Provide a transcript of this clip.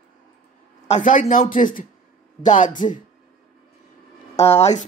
As I noticed that I